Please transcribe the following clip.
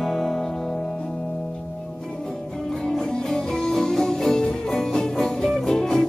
(no speech)